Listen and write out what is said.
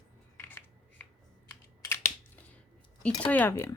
I co ja wiem?